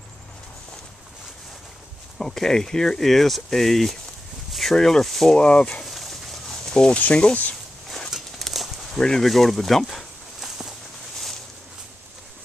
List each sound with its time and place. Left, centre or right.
2.1 s speech: centre
4.5 s a sound: centre
4.7 s speech: centre
5.4 s speech: left
5.9 s a sound: centre
6.5 s a sound: centre
7.0 s speech: left
8.1 s horse: centre
8.9 s speech: centre
9.2 s speech: centre